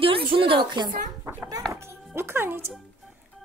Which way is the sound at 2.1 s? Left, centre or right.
Right.